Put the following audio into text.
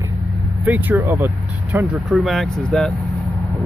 Feature of a Tundra CrewMax is that